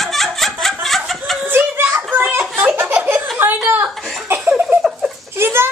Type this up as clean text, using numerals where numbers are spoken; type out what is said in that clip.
She sounds like a kid. I know. She sounds